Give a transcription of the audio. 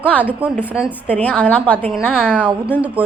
அதுக்கும் டிஃப்ரென்ஸ் தெரியும். அதெல்லாம் பார்த்தீங்கன்னா உதிர்ந்து போச்சு.